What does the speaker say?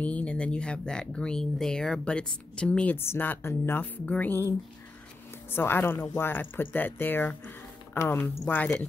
And then you have that green there, but it's, to me, it's not enough green. So I don't know why I put that there, why I didn't.